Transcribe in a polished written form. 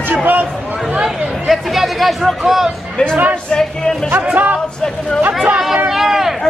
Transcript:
You both. Get together, guys, real close. Mr. Parseghian, Mr. Up top. Second row. Up top.